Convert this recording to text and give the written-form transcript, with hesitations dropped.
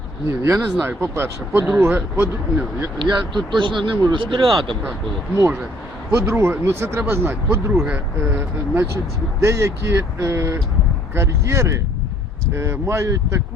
Ні, я не знаю, по-перше. По-друге, ні, я тут точно не можу сказати. Тут Рядом Так, було. Може. По-друге, ну це треба знати. По-друге, значить, деякі кар'єри мають таку.